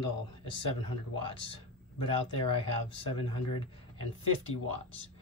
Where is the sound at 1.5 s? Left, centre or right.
Centre.